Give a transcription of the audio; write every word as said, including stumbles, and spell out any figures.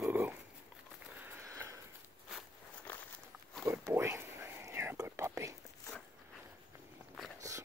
Lulu. Good boy. You're a good puppy. Yes.